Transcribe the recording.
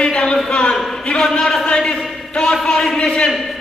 Ahmad Khan. He was not a scientist taught for his nation.